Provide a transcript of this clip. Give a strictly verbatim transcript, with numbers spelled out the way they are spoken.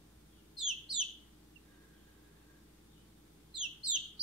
(no speech)